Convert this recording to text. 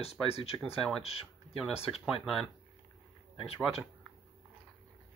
Spicy chicken sandwich, giving us 6.9. Thanks for watching.